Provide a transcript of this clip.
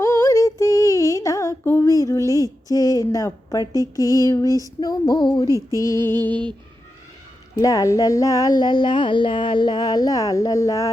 నాకు విరులిచ్చేనప్పటికీ విష్ణుమూర్తి. లాల లాల లాల లాల లాల.